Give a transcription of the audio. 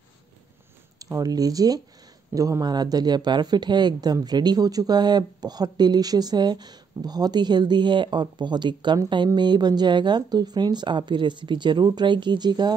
और लीजिए, जो हमारा दलिया पारफेट है एकदम रेडी हो चुका है। बहुत डिलीशियस है, बहुत ही हेल्दी है और बहुत ही कम टाइम में ये बन जाएगा। तो फ्रेंड्स, आप ये रेसिपी ज़रूर ट्राई कीजिएगा।